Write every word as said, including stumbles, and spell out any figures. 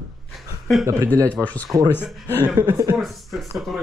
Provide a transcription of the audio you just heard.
Определять вашу скорость. Нет, это скорость, с которой.